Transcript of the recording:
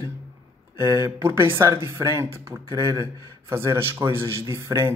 Por pensar diferente, por querer fazer as coisas diferente.